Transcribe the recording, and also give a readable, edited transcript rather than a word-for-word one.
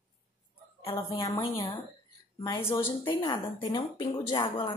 Ela vem amanhã, mas hoje não tem nada, não tem nem um pingo de água lá.